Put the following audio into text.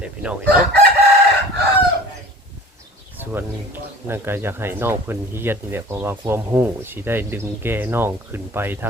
แต่พี่น้องเนาะ ส่วนนั่นก็อยากให้น้องเพิ่นเฮียนนี่แหละเพราะว่าความรู้สิได้ดึงแก่น้องขึ้นไปทา